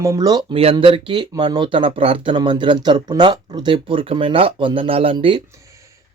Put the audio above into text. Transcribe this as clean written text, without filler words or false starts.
నామంలో మీ అందరికీ మా నూతన ప్రార్థన మందిరం తరపున హృదయపూర్వకమైన వందనాలండి.